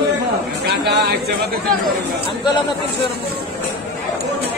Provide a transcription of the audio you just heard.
আমি বললাম না 300।